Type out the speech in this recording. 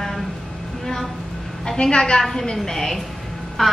You know, I think I got him in May.